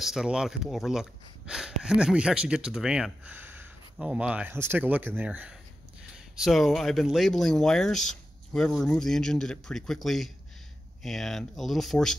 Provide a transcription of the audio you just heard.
That a lot of people overlook. And then we actually get to the van. Oh my, let's take a look in there. So I've been labeling wires. Whoever removed the engine did it pretty quickly and a little forcefully.